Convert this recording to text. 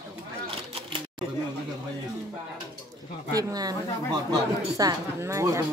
ທີມງານຊ່າງເພິ່ນມາຈາກ